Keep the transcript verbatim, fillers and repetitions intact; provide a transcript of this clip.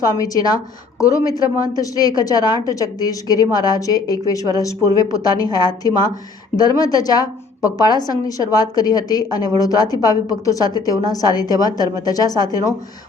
સ્વામીજીના ગુરુ મિત્ર મહંત શ્રી એક હજાર આઠ જગદીશ ગિરી મહારાજે એકવીસ વર્ષ પૂર્વે પોતાની હયાતીમાં ધર્મધજા પગપાળા સંઘની શરૂઆત કરી હતી અને વડોદરાથી ભાવિક ભક્તો સાથે તેઓના સાનિધ્યમાં ધર્મધજા સાથેનો.